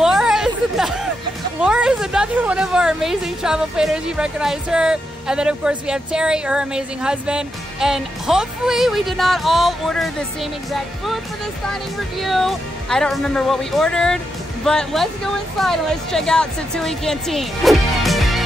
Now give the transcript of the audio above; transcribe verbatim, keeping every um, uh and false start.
Laura is another, Laura is another one of our amazing travel planners. You recognize her. And then of course we have Terry, her amazing husband. And hopefully we did not all order the same exact food for this dining review. I don't remember what we ordered, but let's go inside and let's check out Sattui Canteen.